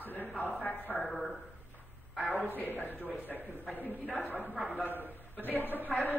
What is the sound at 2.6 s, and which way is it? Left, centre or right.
Speech, left.